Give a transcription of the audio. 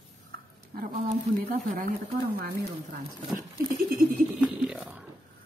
Arep ngomong Bonita barangnya teko rong wani rong transfer. Iya.